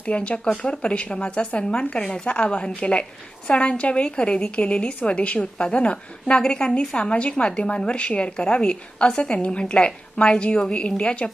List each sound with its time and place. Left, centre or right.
0.0 s a woman's voice: left